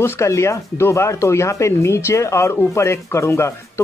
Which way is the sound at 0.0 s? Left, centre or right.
Left.